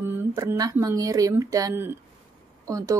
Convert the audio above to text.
pernah mengirim dan untuk